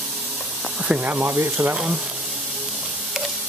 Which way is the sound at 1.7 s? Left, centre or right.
Centre.